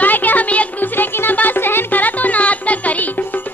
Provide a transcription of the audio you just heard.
काय के हम एक दूसरे की ना बात सहन करत और ना आज तक करी।